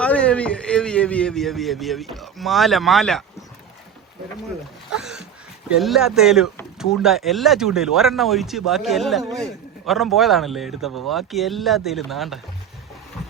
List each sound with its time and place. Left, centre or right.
0.0 s speech: centre
5.6 s speech: centre